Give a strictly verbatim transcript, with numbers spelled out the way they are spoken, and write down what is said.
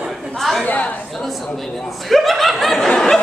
Yeah.